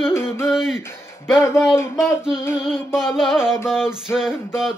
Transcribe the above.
Ben almadım alan al sen.